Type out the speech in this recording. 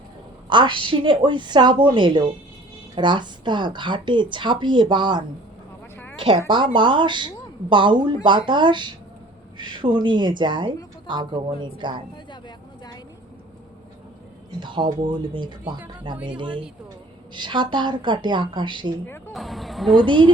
আশ্বিনে ওই শ্রাবণ এলো, রাস্তা ঘাটে ছাপিয়ে বান। খ্যাপা মাস বাউল বাতাস শুনিয়ে যায় আগমনের গান। ধবল মেঘ পাখনা মেলে সাঁতার কাটে আকাশে, নদীর।